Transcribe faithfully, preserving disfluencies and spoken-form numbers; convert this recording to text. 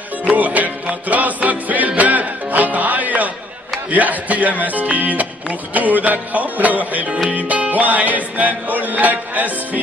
روح اخبط راسك في الباب هتعيط يا أختي يا مسكين، وخدودك حمر وحلوين، وعايزنا نقول لك اسفين.